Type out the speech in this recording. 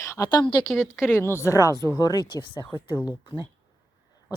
А там, де відкрию, ну, зразу горить і все, хоч ти лопни.